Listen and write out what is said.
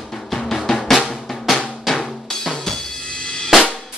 (no speech)